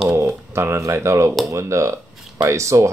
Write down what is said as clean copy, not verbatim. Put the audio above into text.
后当然来到了我们的百兽。